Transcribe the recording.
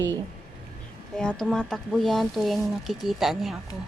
Kaya tumatakbo yan tuwing nakikita niya ako.